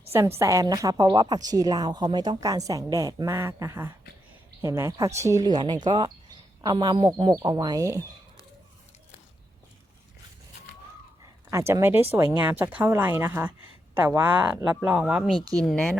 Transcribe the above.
แซมๆนะคะ เพราะว่าผักชีลาวเขาไม่ต้องการแสงแดดมากนะคะ เห็นไหมผักชีเหลือเนี่ยก็เอามาหมกๆเอาไว้ อาจจะไม่ได้สวยงามสักเท่าไหร่นะคะ แต่ว่ารับรองว่ามีกินแน่นอน